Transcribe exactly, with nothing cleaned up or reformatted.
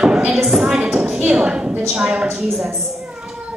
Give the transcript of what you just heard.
and decided to kill the child Jesus.